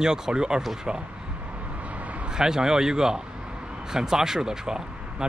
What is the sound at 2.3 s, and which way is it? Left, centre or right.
Speech, centre.